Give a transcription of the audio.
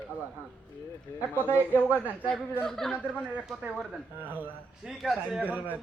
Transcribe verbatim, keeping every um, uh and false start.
আবার হ্যাঁ, এক কথায় এ করে দেন, চাই বিবি যদি না মানে এক কথায় করে দেন। ঠিক আছে, এখন।